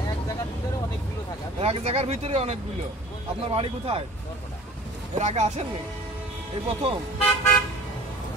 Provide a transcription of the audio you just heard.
এক জায়গার ভিতরে অনেকগুলো থাকে। এক জায়গার ভিতরে অনেকগুলো। আপনার বাড়ি কোথায়? এর আগে আসেননি? এই প্রথম?